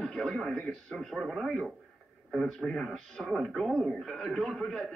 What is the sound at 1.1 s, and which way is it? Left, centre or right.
Speech, centre.